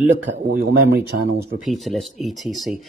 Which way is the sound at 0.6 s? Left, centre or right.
Right.